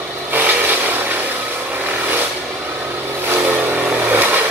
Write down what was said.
(no speech)